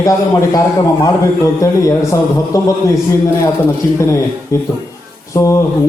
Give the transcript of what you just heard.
ಹೇಗಾದರೂ ಮಾಡಿ ಕಾರ್ಯಕ್ರಮ ಮಾಡಬೇಕು ಅಂತೇಳಿ 2019ನೇ ಇಸ್ವಿಯಿಂದನೇ ಆತನ ಚಿಂತನೆ ಇತ್ತು. ಸೊ.